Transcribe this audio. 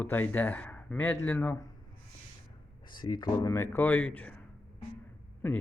Та йде медленно. Світло вимикають. Ну,